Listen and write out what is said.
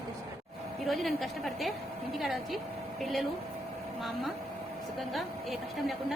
ఈరోజు నేను కష్టపడితే ఇంటికాడ వచ్చి పిల్లలు, మా అమ్మ సుఖంగా ఏ కష్టం లేకుండా.